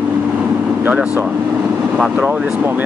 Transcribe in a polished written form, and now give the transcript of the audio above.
E olha só, Patrol nesse momento.